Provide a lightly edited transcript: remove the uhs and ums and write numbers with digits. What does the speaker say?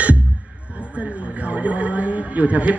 พัสนีเขาย้อย อยู่แถวเพชร